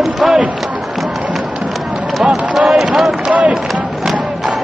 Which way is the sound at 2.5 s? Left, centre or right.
Centre.